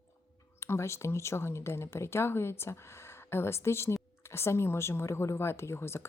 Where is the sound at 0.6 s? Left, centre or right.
Left.